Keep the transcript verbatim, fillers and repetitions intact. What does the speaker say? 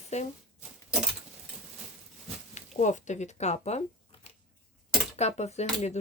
Кофта від Капа. Капа взагалі дуже.